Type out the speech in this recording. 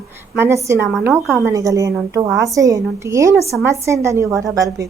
ಮನಸ್ಸಿನ ಮನೋಕಾಮನೆಗಳೇನುಂಟು, ಆಸೆ ಏನುಂಟು, ಏನು ಸಮಸ್ಯೆಯಿಂದ ನೀವು ಹೊರಬರಬೇಕು.